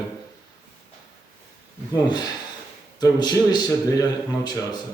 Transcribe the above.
Ну, те училище, де я навчався.